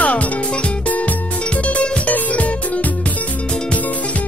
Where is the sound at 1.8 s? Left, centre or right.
Left.